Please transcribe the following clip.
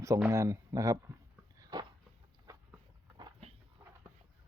ส่งงานนะครับ